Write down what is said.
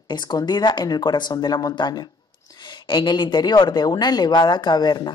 escondida en el corazón de la montaña, en el interior de una elevada caverna.